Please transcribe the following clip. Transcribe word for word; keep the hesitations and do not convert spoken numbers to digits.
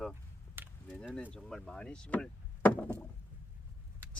내년엔 정말 많이 심을.